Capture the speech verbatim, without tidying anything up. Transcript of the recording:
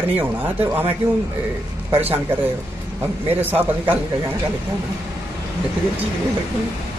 नहीं होना तो हमें क्यों परेशान कर रहे हो? अब मेरे साहब पता नहीं कल निकल जाना, कल निकल जाना। मेरी तबीयत ठीक नहीं है बिल्कुल।